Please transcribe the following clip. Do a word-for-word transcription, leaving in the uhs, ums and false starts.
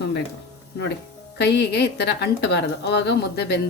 ಬೇಕು ನೋಡಿ, ಕೈಗೆ ಈ ಥರ ಅಂಟಬಾರದು, ಅವಾಗ ಮುದ್ದೆ ಬೆಂದ.